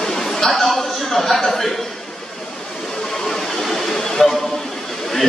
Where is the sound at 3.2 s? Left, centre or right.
Centre.